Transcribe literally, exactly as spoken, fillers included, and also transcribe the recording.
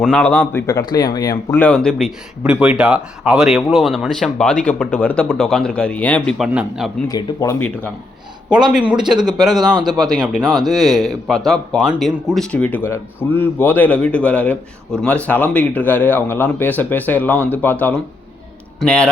உன்னால தான் இப்போ கடைசியில் என் என் புள்ள வந்து இப்படி இப்படி போயிட்டா, அவர் எவ்வளோ அந்த மனுஷன் பாதிக்கப்பட்டு வருத்தப்பட்டு உட்காந்துருக்காரு, ஏன் இப்படி பண்ண அப்படின்னு கேட்டு புலம்பிகிட்டு இருக்காங்க. புலம்பி முடித்ததுக்கு பிறகு தான் வந்து பார்த்தீங்க அப்படின்னா வந்து பார்த்தா பாண்டியன் குடிச்சிட்டு வீட்டுக்கு வராரு. ஃபுல் போதையில் வீட்டுக்கு வராரு. ஒரு மாதிரி சலம்பிக்கிட்டு இருக்காரு. அவங்க எல்லாரும் பேச பேச எல்லாம் வந்து பார்த்தாலும் நேராக.